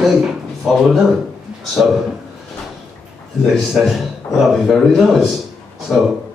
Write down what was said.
Date the following night. So they said, well, that'd be very nice. So.